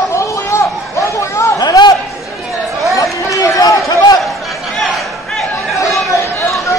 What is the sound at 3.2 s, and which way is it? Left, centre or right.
Run, left.